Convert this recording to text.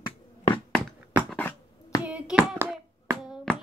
Together we'll be.